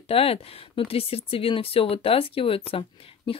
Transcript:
Внутри сердцевины все вытаскивается. Не